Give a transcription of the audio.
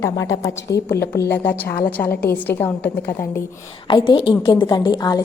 టమాటా పచ్చడి పుల్ల పుల్లగా చాలా చాలా టేస్టీగా ఉంటుంది కదండి. అయితే ఇంకెందుకండి ఆలస్యం.